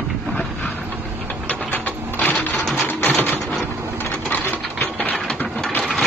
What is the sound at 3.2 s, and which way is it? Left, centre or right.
Typewriter, left.